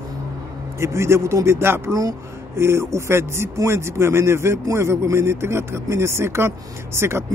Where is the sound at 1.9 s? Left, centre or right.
Right.